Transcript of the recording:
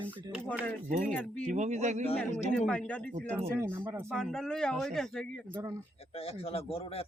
উপরে সিলিং এর বিম, ওই বিমের মধ্যে বান্ধা দিছিলাম, বান্ধা লইয়া হয়ে গেছে গিয়ে। একটা একতলা গরুটা।